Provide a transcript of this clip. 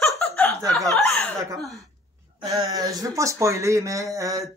D'accord. Je veux pas spoiler, mais.